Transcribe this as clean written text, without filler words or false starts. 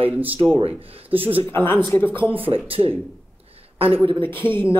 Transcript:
Leyland story. This was a landscape of conflict too, and it would have been a key